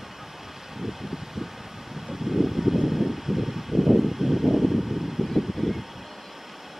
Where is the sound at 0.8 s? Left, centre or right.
Centre.